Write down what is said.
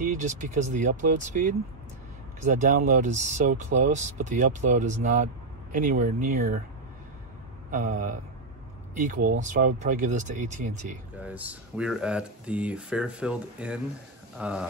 Just because of the upload speed, because that download is so close, but the upload is not anywhere near equal. So I would probably give this to AT&T. Guys, we're at the Fairfield Inn.